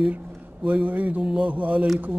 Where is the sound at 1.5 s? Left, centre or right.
Right.